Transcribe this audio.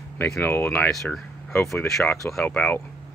Making it a little nicer. Hopefully the shocks will help out.